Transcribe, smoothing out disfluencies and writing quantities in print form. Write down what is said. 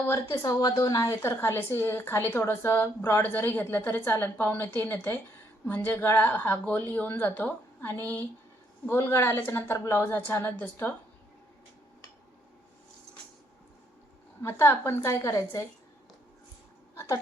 वरती 2.25 आहे तर खाली खाली थोडंसं ब्रॉड जरी घेतलं तरी चालेल, 2.75 येते, म्हणजे गळा हा गोल येऊन जातो आणि गोल गळा आल्याच्या नंतर ब्लाऊज हा छानच दिसतो. आता आपण काय करायचं आहे, आता.